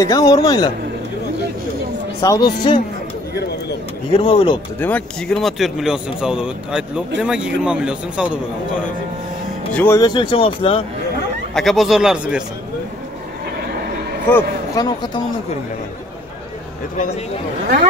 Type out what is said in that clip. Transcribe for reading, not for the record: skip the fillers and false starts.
Ekan, hormanglar. Savdosichi 20 bo'lyapti. Demak, 24 million so'm savdo aytilyapti. Demak, 20 million so'm savdo bo'lgan. Живой вес o'lchamabsizlar, aka, bozorlaringizni bersin. Xo'p, qani orqa tomondan ko'ringlar mana. E'tibor.